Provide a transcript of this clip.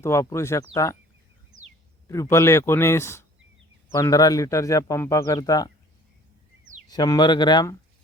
वापरू शकता. 1919 15 लिटरच्या पंपाकरता 100 ग्रॅम.